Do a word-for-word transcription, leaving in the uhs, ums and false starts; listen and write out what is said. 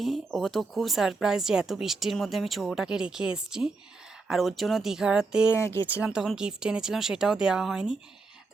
ও তো খুব সারপ্রাইজ যে এত বৃষ্টির মধ্যে আমি ছোটোটাকে রেখে এসেছি। আর ওর জন্য দীঘাতে গেছিলাম, তখন গিফট এনেছিলাম, সেটাও দেওয়া হয়নি।